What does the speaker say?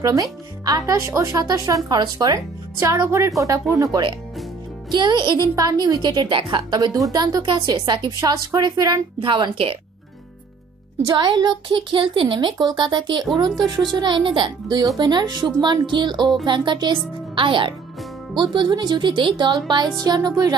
ক্রমে 28 ও 27 রান খরচ করেন 4 ওভারের কোটা পূর্ণ করে। কেউই এদিন পাননি উইকেটের দেখা, তবে দুর্দান্ত ক্যাচে সাকিব সাজঘরে ফেরান ধাওয়ানকে। জয়ের লক্ষ্যে খেলতে নেমে কলকাতাকে উড়ন্ত সূচনা এনে দেন দুই ওপেনার শুভমান গিল ও ভেঙ্কটেশ আয়ার। উদ্বোধনী জুটিতেই দল পায় 96।